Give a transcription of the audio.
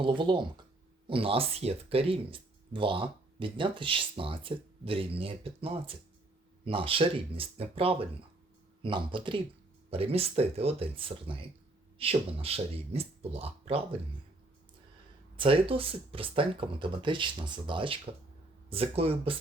Головоломка. У нас є така рівність. 2 відняти 16 дорівнює 15. Наша рівність неправильна. Нам потрібно перемістити один сірник, щоб наша рівність була правильною. Це є досить простенька математична задачка, з якою без